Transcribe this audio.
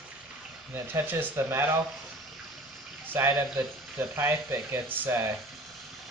When it touches the metal side of the pipe, it gets